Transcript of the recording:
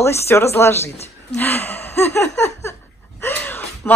Все разложить.